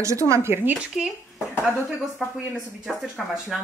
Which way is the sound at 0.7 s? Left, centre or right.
Centre.